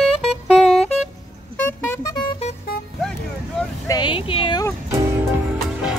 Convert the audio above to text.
Thank you. Enjoy the show. Thank you.